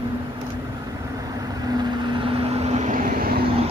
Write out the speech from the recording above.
(no speech)